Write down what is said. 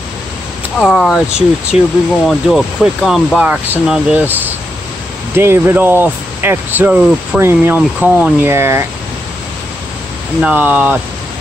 Alright, YouTube, we're going to do a quick unboxing of this Davidoff XO Premium Cognac. And